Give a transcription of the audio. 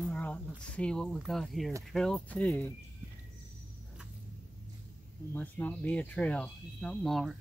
Alright, let's see what we got here. Trail 2. It must not be a trail. It's not marked.